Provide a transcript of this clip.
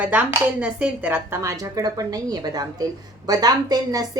बदाम तेल नसेल तर, आत्ता माझ्याकडं पण नाही आहे बदाम तेल, बदाम तेल नसेल.